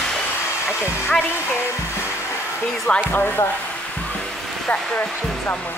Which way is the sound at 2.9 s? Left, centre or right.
Left.